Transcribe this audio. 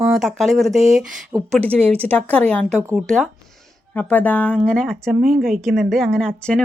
തക്കാളി വെറുതെ ഉപ്പിട്ടിട്ട് വേവിച്ചിട്ട് ആ കറിയാണ് കേട്ടോ കൂട്ടുക. അപ്പോൾ അതാ അങ്ങനെ അച്ചമ്മയും കഴിക്കുന്നുണ്ട്. അങ്ങനെ അച്ഛനും.